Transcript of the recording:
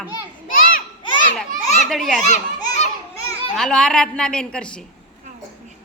ઓલા ગદડિયા જેવા. હાલો, આરાધના બેન કરશે.